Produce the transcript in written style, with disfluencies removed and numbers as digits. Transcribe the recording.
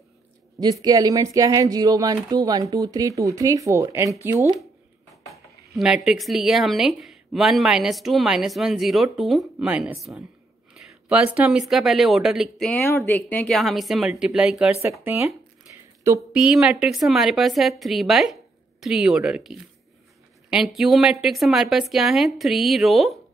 जिसके एलिमेंट्स क्या हैं? 0 1 2 1 2 3 2 3 4। And Q matrix ली है हमने 1 -2 -1 0 2 -1। First हम इसका पहले ऑर्डर लिखते हैं और देखते हैं क्या हम इसे मल्टीप्लाई कर सकते हैं। तो P matrix हमारे पास है 3 बाय 3 ऑर्डर की and Q matrix हमारे पास क्या है? 3 रो।